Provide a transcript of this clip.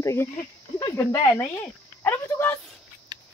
कितना गंदा है ना ये। अरे।